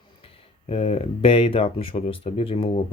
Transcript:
B'yi de atmış oluyoruz tabi. Removable.